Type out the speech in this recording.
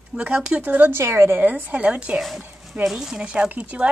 Look how cute the little Jared is. Hello, Jared. Ready? You gonna show how cute you are?